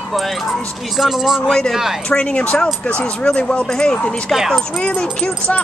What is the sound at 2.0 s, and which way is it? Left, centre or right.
Speech, left.